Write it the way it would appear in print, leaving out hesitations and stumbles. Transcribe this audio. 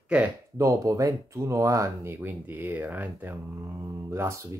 Che dopo 21 anni, quindi veramente un lasso di